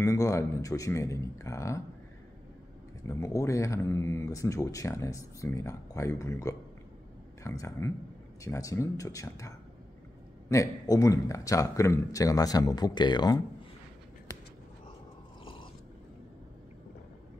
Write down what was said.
죽는 거 알면 조심해야 되니까 너무 오래 하는 것은 좋지 않습니다. 과유불급. 항상 지나치면 좋지 않다. 네, 5분입니다. 자, 그럼 제가 맛을 한번 볼게요.